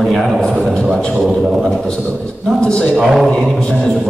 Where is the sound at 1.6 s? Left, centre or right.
Centre.